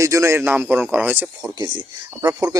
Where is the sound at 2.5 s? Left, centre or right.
Right.